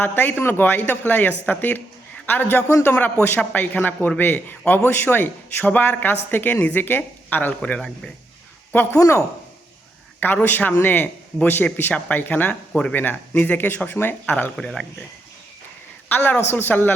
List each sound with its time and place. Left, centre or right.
0.0 s a man's voice: left
9.0 s speech: left
10.4 s a man's voice: left
16.0 s a man's voice: left